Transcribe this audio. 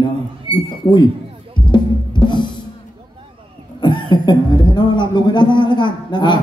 อุ้ย เดี๋ยวให้น้องลำลงไปด้านล่างแล้วกันนะครับ